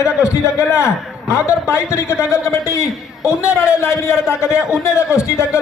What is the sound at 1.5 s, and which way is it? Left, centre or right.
A man's voice, left.